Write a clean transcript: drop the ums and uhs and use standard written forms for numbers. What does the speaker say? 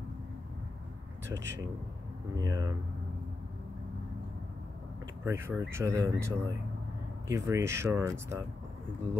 Touching, yeah. Pray for each other and to like give reassurance that the